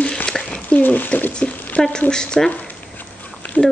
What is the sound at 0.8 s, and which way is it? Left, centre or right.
Speech, left.